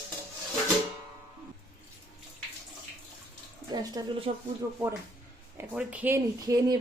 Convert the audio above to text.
গ্যাসটাগুলো সব পুজো পরে একবারে খেয়ে নিই, খেয়ে নিয়ে।